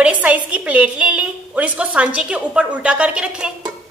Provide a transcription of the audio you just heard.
बड़े साइज की प्लेट ले लें और इसको सांचे के ऊपर उल्टा करके रखें।